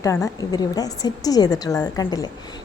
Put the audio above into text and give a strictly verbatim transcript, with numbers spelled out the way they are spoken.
ാണ് ഇവരിവിടെ സെറ്റ് ചെയ്തിട്ടുള്ളത്, കണ്ടില്ലേ?